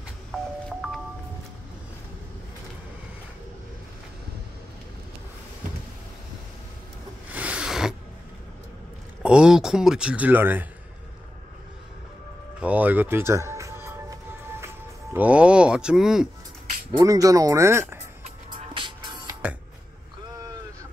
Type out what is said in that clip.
어우, 콧물이 질질 나네. 이것도 이제. 아침 모닝 전화 오네.